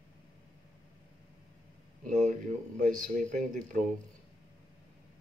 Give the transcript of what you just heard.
Now you, by sweeping the probe,